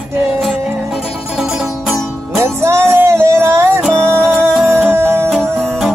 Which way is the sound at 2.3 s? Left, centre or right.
Right.